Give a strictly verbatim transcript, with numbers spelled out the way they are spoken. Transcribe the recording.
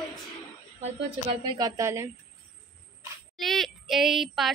গল্প হচ্ছে, গল্পই কর তাহলে। এই।